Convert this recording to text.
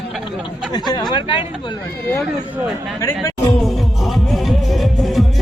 અમારે કાંઈ નહીં બોલવાનું.